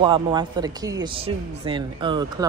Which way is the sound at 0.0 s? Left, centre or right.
Centre.